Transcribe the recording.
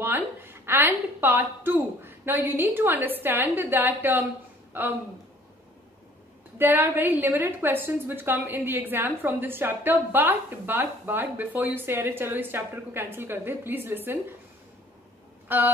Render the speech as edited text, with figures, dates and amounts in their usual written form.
1 and part 2. Now you need to understand that there are very limited questions which come in the exam from this chapter, but before you say, "Arey chalo is chapter ko cancel kar de," please listen.